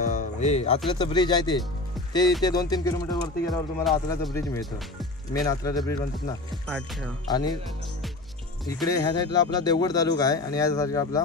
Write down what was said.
हे आचऱ्याचं bridge आहे ते ते इथे 2-3 किलोमीटर वरती गेल्यावर तुम्हाला आचऱ्याचं ब्रिज मिळतं. मेन आचऱ्याचं ब्रिज म्हणतात ना. आणि इकडे ह्या साईडला आपला देवगड तालुका आहे आणि ह्या साईडला आपला.